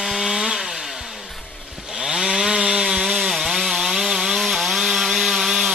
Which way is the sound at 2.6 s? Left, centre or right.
Right.